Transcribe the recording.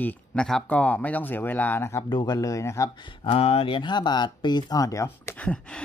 นะครับ ก็ไม่ต้องเสียเวลานะครับ ดูกันเลยนะครับ เหรียญ5บาทปีอ๋อเดี๋ยว